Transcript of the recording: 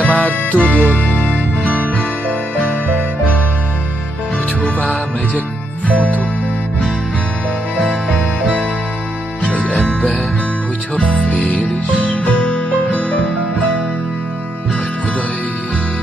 Már tudod, hogy hová megyek, futok, s az ember, hogyha fél is, majd odaér.